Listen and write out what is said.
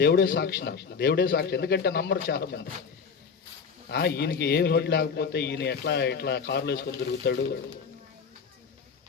దేవుడే సాక్షి నాకు, దేవుడే సాక్షి. ఎందుకంటే నమ్మరు చాలామంది. ఈయనకి ఏమి రోడ్డు లేకపోతే ఈయన ఎట్లా ఎట్లా కార్లు వేసుకొని తిరుగుతాడు.